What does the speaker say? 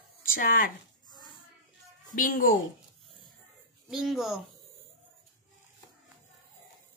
4. Bingo. Bingo.